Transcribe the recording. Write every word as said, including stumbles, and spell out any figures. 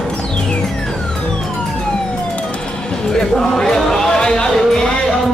เรียบร้อยครับอย่างนี้